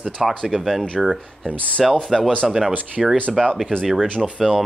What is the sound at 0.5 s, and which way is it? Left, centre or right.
Speech, centre.